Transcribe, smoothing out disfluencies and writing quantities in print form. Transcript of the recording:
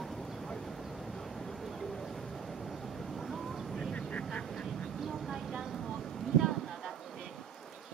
この音声に向かって右の階段を2段上がって。